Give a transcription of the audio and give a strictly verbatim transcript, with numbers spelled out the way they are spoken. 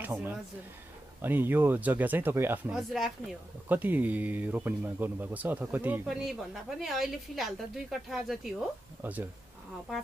ठाउँमा। अनि यो जग्गा चाहिँ तपाईँ आफ्नै? हजुर, आफ्नै हो। कति रोपनीमा गर्नुभएको छ अथवा कति? रोपनी भन्दा पनि अहिले फिलहाल त दुई कट्ठा जति हो। हजुर। पाँच।